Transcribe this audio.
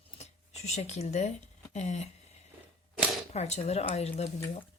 Şu şekilde parçaları ayrılabiliyor.